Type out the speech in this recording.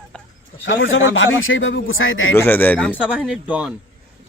কাপড় চাপড় ভাবি সেইভাবে গুছাই দেয় না। গোছায় দেয়নি। গামছা বাহিনীর ডন।